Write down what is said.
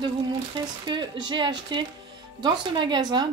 De vous montrer ce que j'ai acheté dans ce magasin.